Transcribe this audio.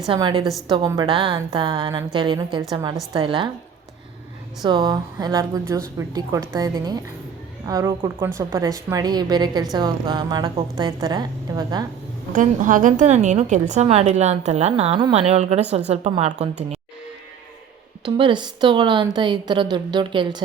ಕೆಲಸ ಮಾಡಿ ರಿಸ್ಕ್ ತೊಗೊಂಬೇಡ ಅಂತ ನನ್ನ ಕೈಲಿ ಏನೂ ಕೆಲಸ ಮಾಡಿಸ್ತಾ ಇಲ್ಲ. ಸೊ ಎಲ್ಲರಿಗೂ ಜ್ಯೂಸ್ ಬಿಟ್ಟು ಕೊಡ್ತಾಯಿದ್ದೀನಿ. ಅವರು ಕುಡ್ಕೊಂಡು ಸ್ವಲ್ಪ ರೆಸ್ಟ್ ಮಾಡಿ ಬೇರೆ ಕೆಲಸ ಮಾಡೋಕ್ಕೆ ಹೋಗ್ತಾ ಇರ್ತಾರೆ ಇವಾಗ. ಹಾಗಂತ ನಾನು ಏನೂ ಕೆಲಸ ಮಾಡಿಲ್ಲ ಅಂತಲ್ಲ, ನಾನು ಮನೆ ಒಳಗಡೆ ಸ್ವಲ್ಪ ಸ್ವಲ್ಪ ಮಾಡ್ಕೊತೀನಿ. ತುಂಬ ರಿಸ್ಕ್ ತೊಗೊಳ್ಳೋ ಅಂಥ ಈ ಥರ ದೊಡ್ಡ ದೊಡ್ಡ ಕೆಲಸ.